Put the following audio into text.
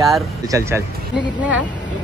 यार चल चल. कितने हैं?